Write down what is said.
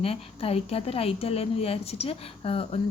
കഴിക്കാത്തൊരു item അല്ലേ എന്ന് വിചാരിച്ചിട്ട് ഒന്ന്.